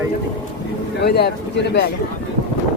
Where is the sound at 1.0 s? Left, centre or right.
Left.